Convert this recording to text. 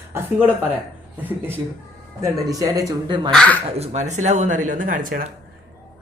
അതും കൂടെ പറയാം. ഇതുണ്ട് നിഷാന്റെ ചുണ്ട് മനസ്സിലാവുമെന്നറിയില്ല, ഒന്ന് കാണിച്ചേടാ.